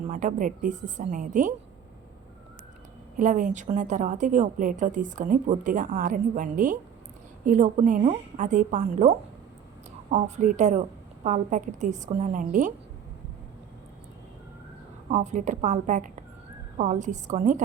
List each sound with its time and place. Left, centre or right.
0.0 s a woman's voice: right
3.2 s a woman's voice: right
15.1 s a woman's voice: right